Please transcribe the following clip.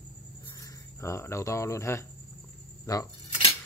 Đó, đầu to luôn ha. Đó.